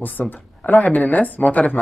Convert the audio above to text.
والسنتر. أنا واحد من الناس معترف.